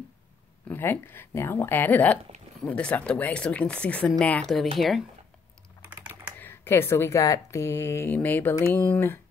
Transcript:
Okay, now we'll add it up. Move this out the way so we can see some math over here. Okay, so we got the Maybelline.